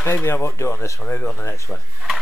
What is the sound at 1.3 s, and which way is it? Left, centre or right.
Speech, left.